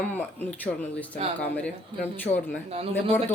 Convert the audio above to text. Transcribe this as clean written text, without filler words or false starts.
Ну, чорне листя на камері. Прям чорне. не Да, ну, воно бордове.